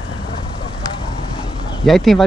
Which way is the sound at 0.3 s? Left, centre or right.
Left.